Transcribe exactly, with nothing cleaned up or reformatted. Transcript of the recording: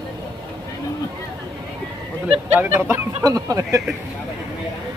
వద్దులే, తాగిన తర్వాత.